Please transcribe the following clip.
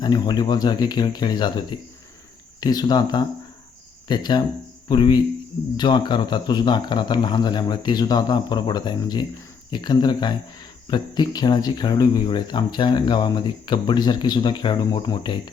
आणि व्हॉलीबॉलसारखे खेळ खेळले जात होते. ते सुद्धा आता त्याच्यापूर्वी जो आकार होता तो सुद्धा आकार आता लहान झाल्यामुळे ते सुद्धा आता अपुरं पडत आहे. म्हणजे एकंदर काय, प्रत्येक खेळाचे खेळाडू वेगवेगळे आहेत. आमच्या गावामध्ये कबड्डीसारखे सुद्धा खेळाडू मोठमोठे आहेत.